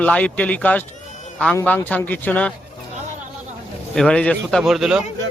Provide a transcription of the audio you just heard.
Live telecast, আং বাং Chang কিচ্ছু না। এবারে যে সুতা ভরে দিল।